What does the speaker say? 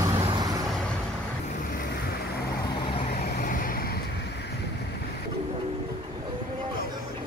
(no speech)